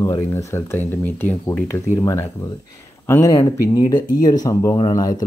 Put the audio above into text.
പറയുന്ന സ്ഥലത്ത് അതിന്റെ മീറ്റിംഗ് കൂടിയിട്ട് തീരുമാനമാക്കുന്നത്. അങ്ങനെയാണ് പിന്നീട് ഈ ഒരു സംഭവങ്ങളാണ്.